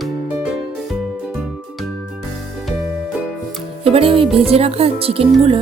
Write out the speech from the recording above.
এবারে ওই ভেজে রাখা চিকেনগুলো